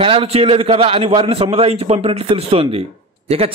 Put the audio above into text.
ఖరారు చేయలేదు కదా అని వారిని సముదాయించి పంపినట్లు తెలుస్తోంది. ఇక.